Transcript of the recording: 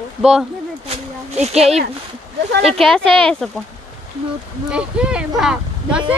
Vos. ¿Y qué hace eso, pues? No, es que, va, no sé.